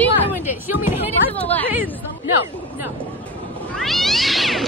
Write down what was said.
She ruined it. She told me to hit it to the left. No, no.